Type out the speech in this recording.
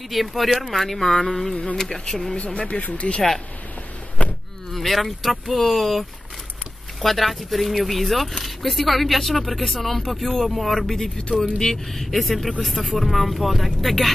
Di Emporio Armani, ma non mi piacciono, non mi sono mai piaciuti, cioè erano troppo quadrati per il mio viso. Questi qua mi piacciono perché sono un po' più morbidi, più tondi e sempre questa forma un po' da